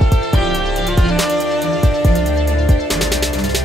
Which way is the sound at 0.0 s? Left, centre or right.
Centre.